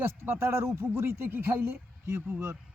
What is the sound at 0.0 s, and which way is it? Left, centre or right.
Speech, right.